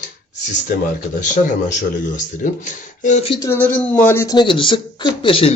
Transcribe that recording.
sistemi arkadaşlar. Hemen şöyle göstereyim. Filtrelerin maliyetine gelirsek 45-50